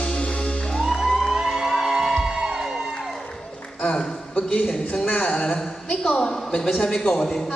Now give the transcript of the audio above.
เมื่อกี้เห็นข้างหน้าอะไรนะ ไม่โกรธ ไม่ใช่ไม่โกรธดิ